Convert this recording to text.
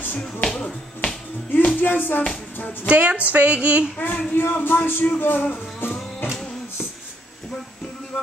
You just have to touch Dance, Faggy. And you're my sugar.